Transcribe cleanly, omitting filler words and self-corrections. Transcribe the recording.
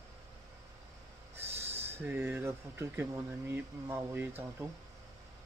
C'est la photo que mon ami m'a envoyée tantôt.